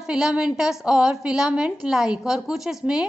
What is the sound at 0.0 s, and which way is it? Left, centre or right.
A woman's voice, centre.